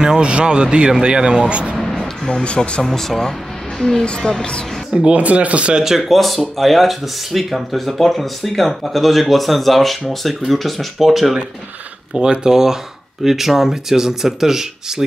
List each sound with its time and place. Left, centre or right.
0.0 s speech: centre
1.8 s a sound: centre
2.2 s speech: centre
2.8 s speech: centre
5.1 s speech: right
5.9 s speech: centre
12.1 s speech: centre